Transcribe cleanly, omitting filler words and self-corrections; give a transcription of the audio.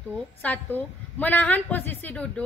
1. Menahan posisi duduk.